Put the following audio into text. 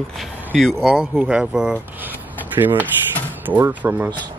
You all who have pretty much ordered from us.